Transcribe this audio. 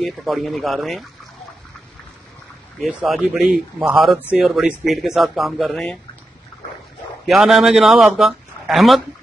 ये पकौड़ियाँ निकाल रहे हैं। ये साजी बड़ी महारत से और बड़ी स्पीड के साथ काम कर रहे हैं। क्या नाम है जनाब आपका? अहमद।